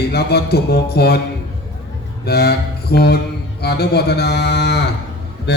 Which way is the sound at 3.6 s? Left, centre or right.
Left.